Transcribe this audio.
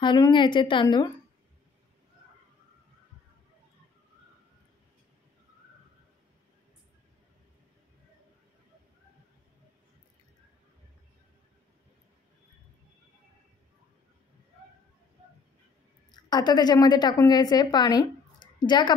हलवून घ्यायचे तांदूळ. आता त्याच्यामध्ये टाकून घ्यायचे पाणी. ज्या